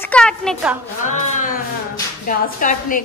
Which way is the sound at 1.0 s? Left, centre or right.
Left.